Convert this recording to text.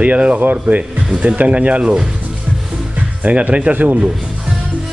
De los golpes, intenta engañarlo. Venga, 30 segundos.